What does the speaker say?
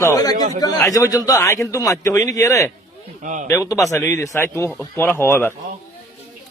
Aijjó foijjonto añí kintu maitté hoiyí né ki ere? Beggúnottu basai loi de, sai tuáñra hoó ebar.